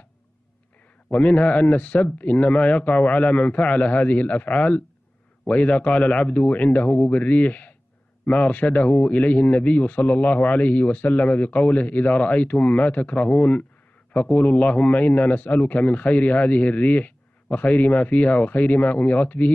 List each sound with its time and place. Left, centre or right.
1.0 s a man's voice: left